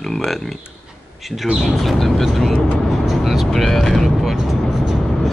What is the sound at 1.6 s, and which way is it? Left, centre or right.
Speech, centre.